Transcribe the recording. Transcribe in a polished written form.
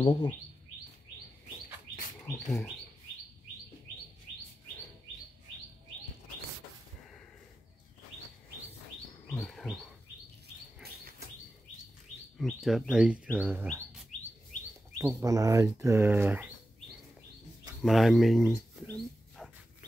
មុខ OK ចាដីពុកម្ដាយតែម្ដាយមីង។